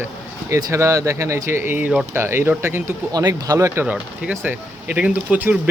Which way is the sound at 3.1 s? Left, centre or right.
Right.